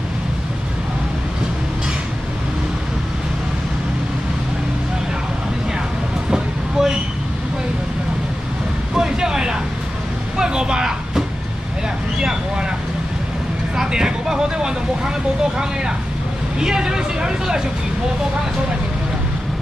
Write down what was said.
鲑，鲑啥来啦？买500啦，来啦，真正无啊啦。三块500块，这完全无空的，无倒空的啦。伊个啥物啥物所在上贵？无倒空的所在上贵啦。